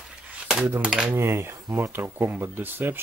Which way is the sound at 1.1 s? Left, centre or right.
Right.